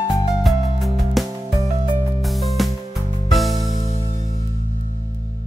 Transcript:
(no speech)